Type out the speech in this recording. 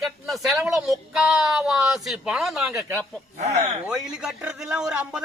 கட்டின செலவுல முக்காவாசி பணம் நாங்க கேட்போம். கோயில் கட்டுறதெல்லாம் ஒரு 50.